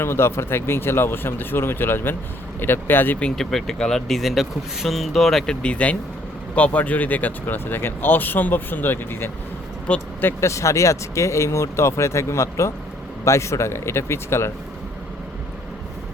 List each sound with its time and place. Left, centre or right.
0.0 s speech: left
3.3 s speech: centre
5.6 s speech: centre
9.9 s speech: centre
10.4 s speech: left